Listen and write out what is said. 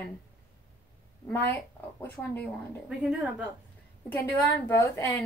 Which one do you want to do? We can do it on both. We can do it on both, and